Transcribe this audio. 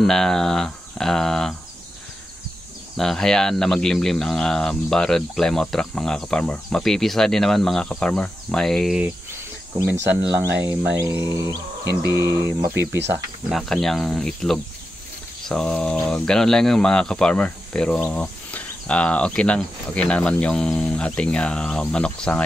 Na hayaan na maglimlim ang barred Plymouth Rock, mga ka-farmer. Mapipisa din naman, mga ka-farmer. May kung minsan lang ay may hindi mapipisa na kanyang itlog. So ganun lang yung mga ka-farmer. Pero okay lang, okay naman yung ating manok sa ngayon.